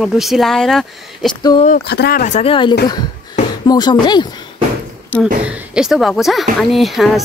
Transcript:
ढुसी लाएर यस्तो खतरा भएको छ क्या अहिलेको मौसम चाहिँ यस्तो भएको छ। अनि।